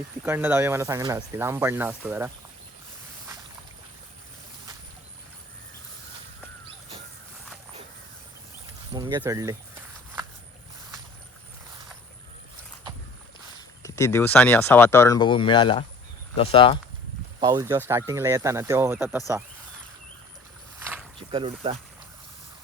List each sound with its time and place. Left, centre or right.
0.3 s speech: centre
8.9 s speech: centre
13.8 s speech: centre
17.4 s speech: centre
21.2 s speech: centre